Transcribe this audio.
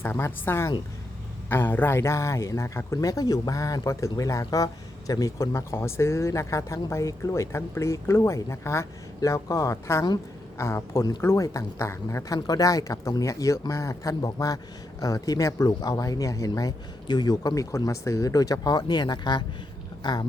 สามารถสร้าง รายได้นะคะ คุณแม่ก็อยู่บ้านพอถึงเวลาก็จะมีคนมาขอซื้อนะคะ ทั้งใบกล้วยทั้งปลีกล้วยนะคะ แล้วก็ทั้ง ผลกล้วยต่างๆนะท่านก็ได้กับตรงเนี้ยเยอะมาก ท่านบอกว่าที่แม่ปลูกเอาไว้เนี่ยเห็นไหมอยู่ๆก็มีคนมาซื้อโดยเฉพาะเนี่ยนะคะ